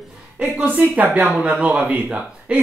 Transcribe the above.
È così che abbiamo una nuova vita. E